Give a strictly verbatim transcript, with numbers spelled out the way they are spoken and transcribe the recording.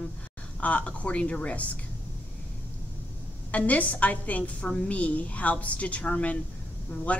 uh, according to risk. And this, I think, for me, helps determine what